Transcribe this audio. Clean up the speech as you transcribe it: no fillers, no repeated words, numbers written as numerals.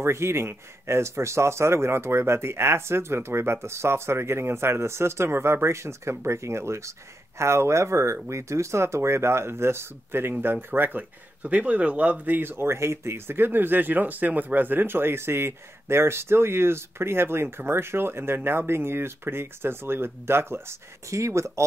Overheating. As for SoftStarter, we don't have to worry about the acids, we don't have to worry about the SoftStarter getting inside of the system or vibrations breaking it loose. However, we do still have to worry about this fitting done correctly. So people either love these or hate these. The good news is you don't see them with residential AC. They are still used pretty heavily in commercial, and they're now being used pretty extensively with ductless. Key with all